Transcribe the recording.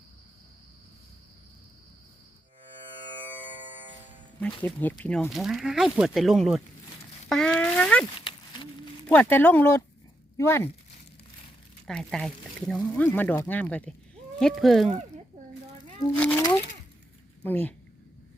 มาเก็บเห็ดพี่น้องว้ายปวดแต่ลงรถ ปาด ปวดแต่ลงรถ ย้วน ตายตายพี่น้องมาดอกงามกันเลยเห็ดเพิง โอ้ย มึงนี่